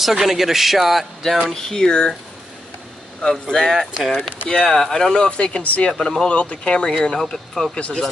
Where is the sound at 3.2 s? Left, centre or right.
Left.